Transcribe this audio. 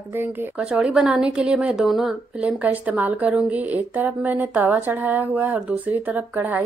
देंगे। कचौड़ी बनाने के लिए मैं दोनों फ्लेम का इस्तेमाल करूंगी। एक तरफ मैंने तवा चढ़ाया हुआ है और दूसरी तरफ कढ़ाई।